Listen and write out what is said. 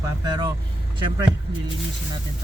Pa. Pero syempre lilinisin natin.